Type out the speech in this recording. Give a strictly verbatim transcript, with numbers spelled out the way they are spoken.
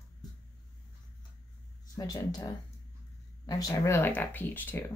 Magenta. Actually, I really like that peach too.